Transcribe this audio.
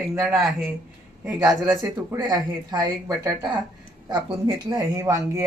शेंगदाणा आहे, हे गाजराचे तुकडे आहेत, हा एक बटाटा कापून घेतला आहे, ही वांगी.